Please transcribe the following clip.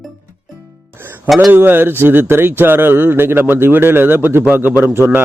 Hello yours, இது திரைச்சாரல். இன்னைக்கு நம்ம இந்த வீடியோவில் எதை பற்றி பார்க்க போகிறோம் சொன்னால்,